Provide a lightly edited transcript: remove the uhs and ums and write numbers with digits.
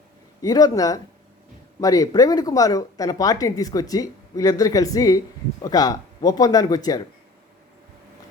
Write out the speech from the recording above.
ఈ రోజున మరి ప్రవీణ్ కుమార్ తన పార్టీని తీసుకొచ్చి వీళ్ళిద్దరు కలిసి ఒక ఒప్పందానికి వచ్చారు.